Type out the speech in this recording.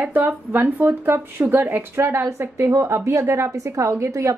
तो आप 1/4 cup sugar extra डाल सकते हो। अभी अगर आप इसे खाओगे तो ये।